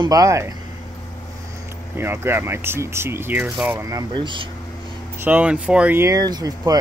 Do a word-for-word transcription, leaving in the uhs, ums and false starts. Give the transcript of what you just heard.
By. You know, I'll grab my cheat sheet here with all the numbers. So in four years, we've put